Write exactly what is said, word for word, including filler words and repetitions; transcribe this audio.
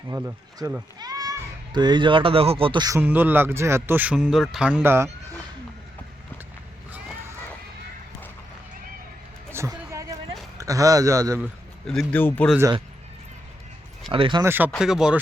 ভালো, চলো। তো এই জায়গাটা দেখো কত সুন্দর লাগছে, এত সুন্দর ঠান্ডা। হ্যাঁ যাওয়া যাবে, এদিক দিয়ে উপরে যায়। আর এখানে সব থেকে বড়।